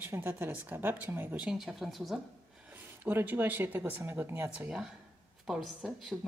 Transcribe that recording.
Święta Tereska, babcia mojego zięcia Francuza, urodziła się tego samego dnia co ja w Polsce, 7.